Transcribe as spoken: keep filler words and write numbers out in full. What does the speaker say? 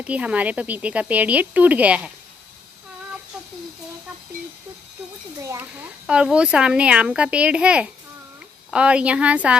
कि हमारे पपीते का पेड़ ये टूट गया है। हाँ, पपीते का पेड़ तो टूट गया है। और वो सामने आम का पेड़ है। हाँ। और यहाँ सामने।